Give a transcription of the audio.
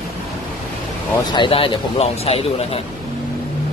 อ๋อใช้ได้เดี๋ยวผมลองใช้ดูนะฮะ